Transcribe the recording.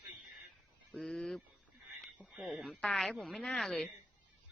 ปึ๊บ โอ้โห ผมตายผมไม่น่าเลย